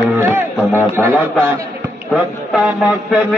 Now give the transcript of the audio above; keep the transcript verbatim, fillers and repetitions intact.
ಉತ್ತಮ ಬಲದ ಪ್ರಥಮ ಸೆಮಿ.